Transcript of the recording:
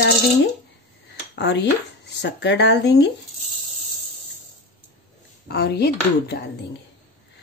डाल देंगे और ये शक्कर डाल देंगे और ये दूध डाल देंगे।